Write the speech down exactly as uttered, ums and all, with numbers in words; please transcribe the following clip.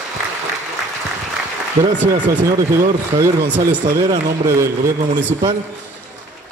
Gracias al señor regidor Javier González Tavera, a nombre del gobierno municipal.